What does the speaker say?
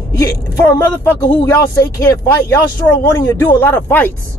Yeah, for a motherfucker who y'all say can't fight, y'all sure wanting to do a lot of fights.